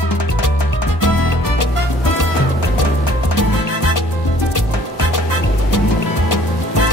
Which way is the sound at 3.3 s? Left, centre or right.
Left.